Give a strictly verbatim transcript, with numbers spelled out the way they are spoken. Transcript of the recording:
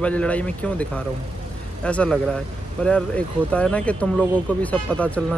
वाली लड़ाई में क्यों दिखा रहा हूँ, ऐसा लग रहा है। पर यार एक होता है ना कि तुम लोगों को भी सब पता चलना।